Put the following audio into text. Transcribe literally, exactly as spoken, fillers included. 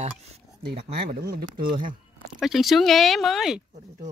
Đi đặt máy mà đúng lúc trưa ha. Có chuyện sướng nghe em ơi. Đúng trưa.